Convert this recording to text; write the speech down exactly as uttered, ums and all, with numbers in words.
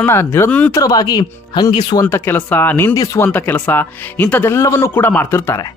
ನಿರಂತರವಾಗಿ ಹಂಗಿಸುವಂತ ಕೆಲಸ, ನಿಂದಿಸುವಂತ ಕೆಲಸ ಇಂಥದ್ದೆಲ್ಲವನ್ನು ಕೂಡ ಮಾಡ್ತಿರ್ತಾರೆ.